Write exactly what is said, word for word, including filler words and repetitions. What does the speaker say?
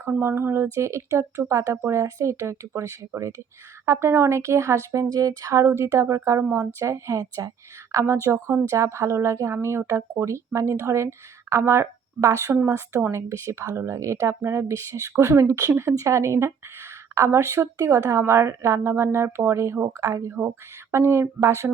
এখন মনে হলো যে একটু একটু পাতা পড়ে আছে, এটা একটু পরিষ্কার করে দিই। আপনারা অনেকেই হাসবেন যে ঝাড়ু দিতে আবার কারো মন চায়? হ্যাঁ চায়। আমার যখন যা ভালো লাগে আমি ওটা করি। মানে ধরেন আমার বাসন মাজতে অনেক বেশি ভালো লাগে। এটা আপনারা বিশ্বাস করবেন কিনা জানি না। আমার সত্যি কথা, আমার রান্নাবান্নার পরে হোক আগে হোক, মানে বাসন।